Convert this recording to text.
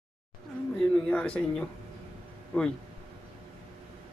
Ano ba yung nangyari sa inyo? Uy.